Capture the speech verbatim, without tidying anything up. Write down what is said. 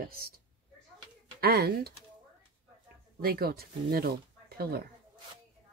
And they go to the middle pillar.